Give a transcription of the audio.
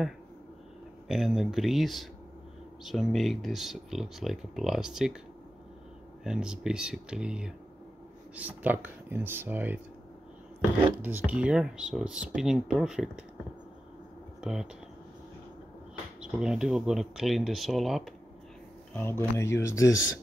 And the grease, so make this looks like a plastic, and it's basically stuck inside this gear, so it's spinning perfect. But so we're gonna clean this all up. I'm gonna use this.